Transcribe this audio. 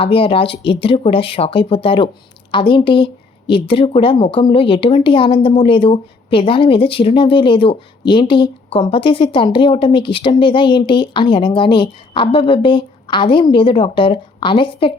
కావ్య, రాజ్ ఇద్దరు కూడా షాక్ అయిపోతారు. అదేంటి, ఇద్దరు కూడా ముఖంలో ఎటువంటి ఆనందము లేదు, పెదాల మీద చిరునవ్వే లేదు, ఏంటి కొంపతీసి తండ్రి అవటం మీకు ఇష్టం లేదా ఏంటి అని అనగానే, అబ్బబ్బబ్బే అదేం లేదు డాక్టర్,.